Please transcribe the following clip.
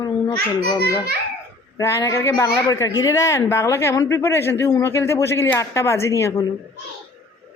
উনো খেলবো আমরা। রায়না কালকে বাংলা পরীক্ষা। কিরে রায়ন, বাংলা কেমন প্রিপারেশন? তুই উনো খেলতে বসে গেলি, 8টা বাজেনি এখনো।